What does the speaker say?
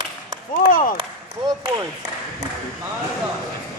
4. 4 points.